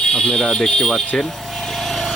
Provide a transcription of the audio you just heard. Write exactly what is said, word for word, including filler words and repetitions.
আপনারা দেখতে পাচ্ছেন।